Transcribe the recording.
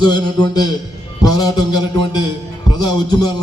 అయినటువంటి పోరాటం కలిగినటువంటి ప్రజా ఉద్యమాలు.